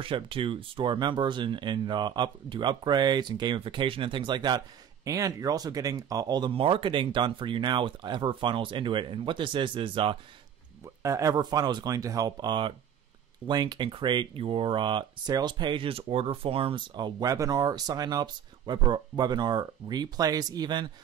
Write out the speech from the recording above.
To store members and do upgrades and gamification and things like that. And you're also getting all the marketing done for you now with EverFunnels into it. And what this is, is EverFunnels is going to help link and create your sales pages, order forms, webinar signups, webinar replays even.